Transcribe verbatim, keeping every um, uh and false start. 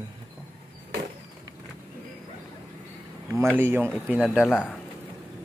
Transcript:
Mali yung ipinadala.